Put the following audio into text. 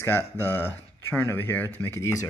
It's got the turn over here to make it easier.